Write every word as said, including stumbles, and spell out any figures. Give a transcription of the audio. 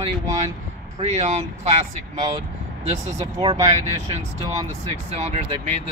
twenty-one pre-owned classic mode. This is a four by edition, still on the six cylinder. They've made the